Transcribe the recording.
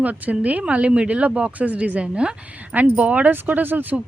వచ్చింది. మళ్ళీ మిడిల్లో boxes design and borders కూడా అసలు.